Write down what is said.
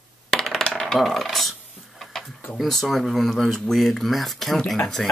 But inside was one of those weird math counting things.